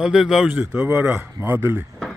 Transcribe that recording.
ალდერ დავჯდეთ, აბა რა, მადლი.